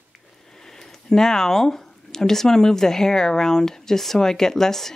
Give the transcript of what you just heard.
Now, I just want to move the hair around just so I get less